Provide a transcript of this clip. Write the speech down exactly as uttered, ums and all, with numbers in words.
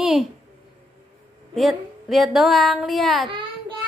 Nih. Lihat, lihat doang, lihat.